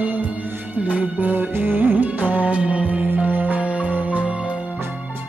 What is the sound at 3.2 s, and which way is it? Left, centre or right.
Music, right.